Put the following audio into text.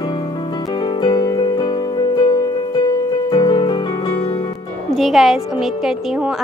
जी guys, उम्मीद करती हूँ।